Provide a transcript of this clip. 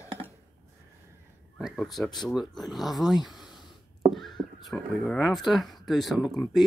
That looks absolutely lovely. That's what we were after. Decent looking beer.